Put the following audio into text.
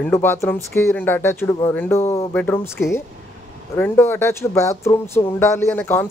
రెండు బాత్రూమ్స్కి రెండు అటాచ్డ్, రెండు బెడ్రూమ్స్కి రెండు అటాచ్డ్ బాత్రూమ్స్ ఉండాలి అనే.